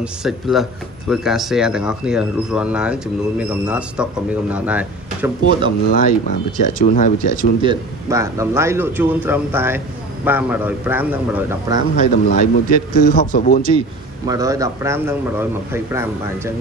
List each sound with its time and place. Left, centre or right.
0.0 s speech: centre
5.6 s a man's voice: left
7.6 s a man's voice: centre
11.9 s a man's voice: left
14.2 s a man's voice: centre